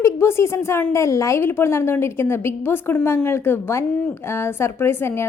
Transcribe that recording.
Big boss season 7-ന്റെ ലൈവിൽ ഇപ്പോൾ നടന്നുകൊണ്ടിരിക്കുന്ന ബിഗ് ബോസ് കുടുംബാംഗങ്ങൾക്ക് വൻ സർപ്രൈസ് തന്നെയാണ്.